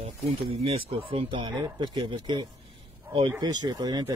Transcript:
Punto di innesco frontale, perché? Perché ho il pesce che praticamente è